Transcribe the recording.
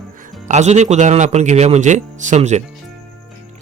अजून एक उदाहरण आपण घेऊया म्हणजे समजेल.